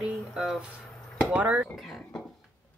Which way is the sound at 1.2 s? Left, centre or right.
Right.